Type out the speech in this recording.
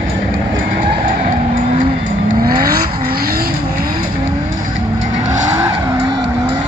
(no speech)